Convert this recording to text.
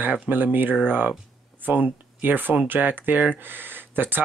Half millimeter earphone jack there. The top.